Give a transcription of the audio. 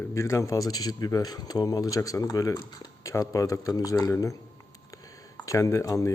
Birden fazla çeşit biber tohumu alacaksanız böyle kağıt bardakların üzerlerine kendi.